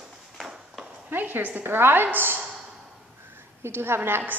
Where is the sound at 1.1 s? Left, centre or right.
Right.